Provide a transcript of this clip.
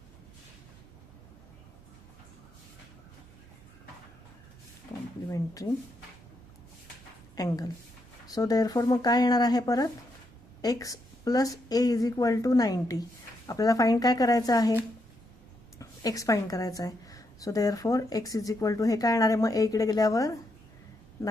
Complementary angle. So therefore मग काय येणार आहे परत? X plus A is equal to 90. आपल्याला फाईंड काय करायचं आहे? एक्स फाईंड करायचं आहे. So therefore x is equal to हे काय येणार आहे मग ए इकडे गेल्यावर?